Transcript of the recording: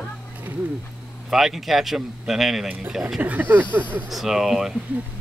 If I can catch them, then anything can catch them. So.